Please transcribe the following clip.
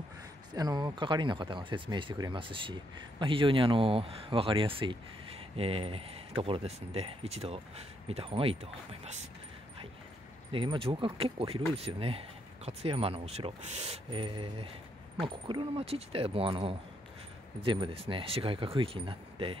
係員の方が説明してくれますし、非常に分かりやすいところですんで、一度見た方がいいと思います。はい。で、城郭結構広いですよね。勝山のお城。小倉の町自体も全部ですね、市街化区域になって。